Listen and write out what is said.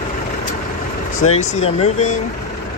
So there you see they're moving.